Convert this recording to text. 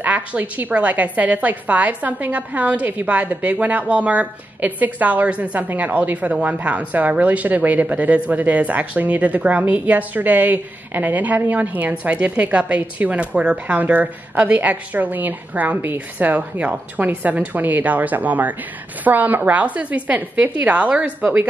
Actually cheaper, like I said, it's like $5 something a pound if you buy the big one at Walmart. It's $6 and something at Aldi for the 1 pound. So I really should have waited, but it is what it is. I actually needed the ground meat yesterday and I didn't have any on hand, so I did pick up a 2 1/4 pounder of the extra lean ground beef. So y'all, $27, $28 at Walmart. From Rouse's, we spent $50, but we